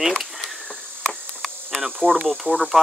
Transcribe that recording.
And a portable porta